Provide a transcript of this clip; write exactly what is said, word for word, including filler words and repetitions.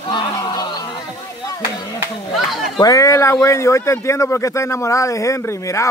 Pues la Wendy, hoy te entiendo por qué estás enamorada de Henry, mira.